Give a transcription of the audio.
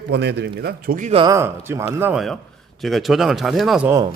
보내드립니다. 조기가 지금 안 나와요. 제가 저장을 잘 해놔서.